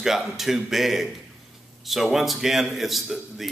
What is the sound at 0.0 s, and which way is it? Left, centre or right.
A man's voice, centre.